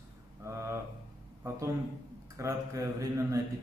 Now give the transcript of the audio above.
Потом краткое временное.